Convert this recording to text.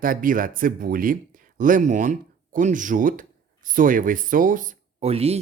Та біла цибулі, лимон, кунжут, соєвий соус, олія.